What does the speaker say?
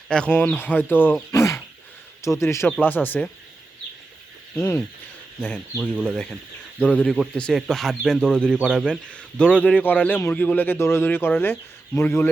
এখন হয়তো 3400 প্লাস আছে। দেখেন মুরগিগুলো দেখেন দৌড়াদৌড়ি করতেছে। একটু হাঁটবেন, দৌড়াদৌড়ি করাবেন। দৌড়াদৌড়ি করালে মুরগিগুলোকে, দৌড়াদৌড়ি করালে মুরগিগুলো।